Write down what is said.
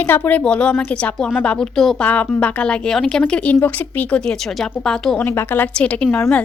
কাপড়ে বলো আমাকে যে আপু আমার বাবুর তো পা বাঁকা লাগে, অনেকে আমাকে ইনবক্সে পিকও দিয়েছো যে আপু পা তো অনেক বাঁকা লাগছে, এটা কি নর্মাল?